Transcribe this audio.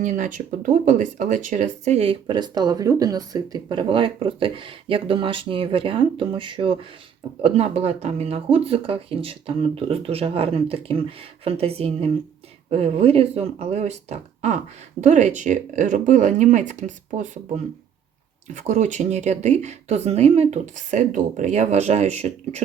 Наче подобались, але через це я їх перестала в люди носити і перевела їх просто як домашній варіант, тому що одна була там і на гудзиках, інша там з дуже гарним таким фантазійним вирізом, але ось так. А, до речі, робила німецьким способом вкорочені ряди, то з ними тут все добре. Я вважаю, що